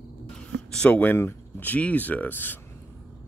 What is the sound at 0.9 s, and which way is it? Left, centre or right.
Speech, left.